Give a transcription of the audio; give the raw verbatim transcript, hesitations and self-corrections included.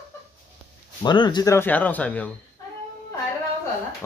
भनौँ न, जितेर आउँछ, हारेर आउँछ हामी अब। हारेर आउँछ होला।